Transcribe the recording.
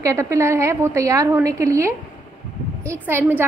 Caterpillar है वो तैयार होने के लिए एक साइड में जा।